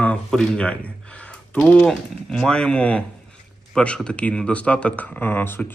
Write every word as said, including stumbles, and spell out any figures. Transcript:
В порівнянні, то маємо перший такий недостаток.